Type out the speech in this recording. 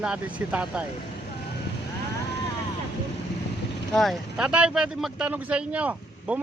Natin si tatay. Ay, tatay, pwede magtanong sa inyo.